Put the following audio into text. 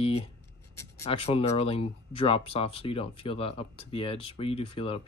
The actual knurling drops off, so you don't feel that up to the edge, but you do feel it up.